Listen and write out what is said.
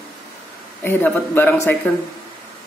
Dapat barang second.